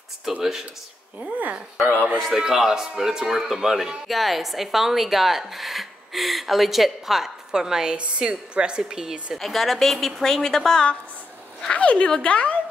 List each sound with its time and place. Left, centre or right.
0.3 s a woman's voice: centre
1.2 s speech: right
2.3 s a woman's voice: centre
9.4 s speech: centre
11.6 s speech: left